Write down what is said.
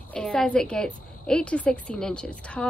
It says it gets 8 to 16 inches tall.